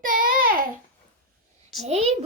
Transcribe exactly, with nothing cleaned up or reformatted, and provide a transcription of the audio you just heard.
네. 에이.